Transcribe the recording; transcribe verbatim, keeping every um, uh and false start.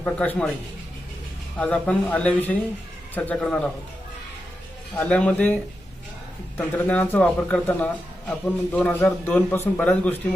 प्रकाश माळी. आज आपण आल्याविषयी चर्चा करणार आहोत. आल्यामध्ये तंत्रज्ञानाचा वापर करताना आपण दोन हजार दोनपासून बऱ्याच गोष्टी.